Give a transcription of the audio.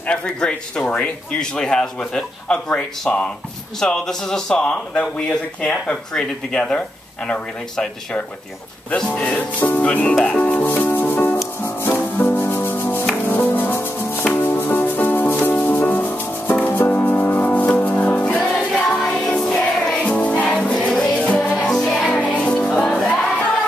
Every great story usually has with it a great song. So this is a song that we as a camp have created together and are really excited to share it with you. This is Good and Bad. Good guy is caring and really good at sharing. A bad